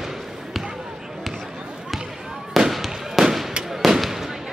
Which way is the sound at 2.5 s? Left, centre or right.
Centre.